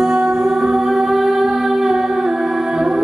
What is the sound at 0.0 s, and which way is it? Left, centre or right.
Music, centre.